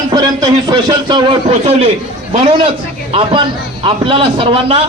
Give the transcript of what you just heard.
पर्यंत ही सोशल चळवळ पोहोचवली. म्हणूनच आपण आपल्याला सर्वांना.